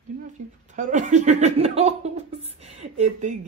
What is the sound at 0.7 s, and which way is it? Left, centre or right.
Speech, right.